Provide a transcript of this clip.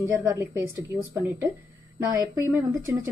ginger garlic பேஸ்ட்டுக்கு use பண்ணிவிட்டு நான் எப்பயுமே வந்து சின்ன சின்ன